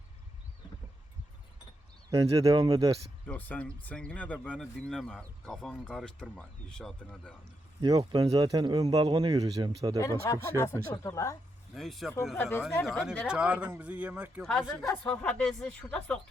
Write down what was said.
Bence devam edersin. Yok sen yine de beni dinleme. Kafanı karıştırma. İnşaatına devam et. Yok, ben zaten ön balkonu yürüyeceğim sadece, başka bir Benim kafa nasıl şey yapmayacağım. durdu la? Ne iş yapıyorsun sen? Sofra bezlerini ben Hani nereye çağırdın bizi, yemek yok. Bir şey. Hazırda sofra bezi şurada soktu.